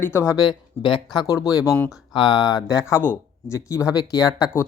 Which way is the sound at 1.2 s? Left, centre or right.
Left.